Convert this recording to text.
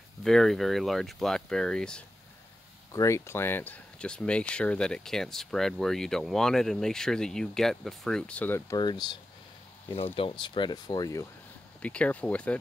Very, very large blackberries. Great plant. Just make sure that it can't spread where you don't want it, and make sure that you get the fruit so that birds don't spread it for you. Be careful with it.